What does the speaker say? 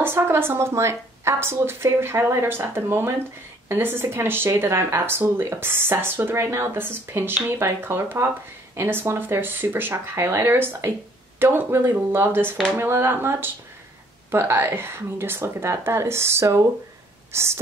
Let's talk about some of my absolute favorite highlighters at the moment. And this is the kind of shade that I'm absolutely obsessed with right now. This is Pinch Me by ColourPop, and it's one of their Super Shock highlighters. I don't really love this formula that much, but I mean, just look at that. That is so stunning.